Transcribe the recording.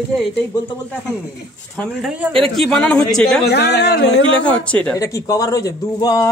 এটাই বলতে বলতে এখন 6 মিনিট হয়ে যাবে। এটা কি বানানো হচ্ছে? এটা কি লেখা হচ্ছে? এটা এটা কি কভার রয়েছে? দুবার।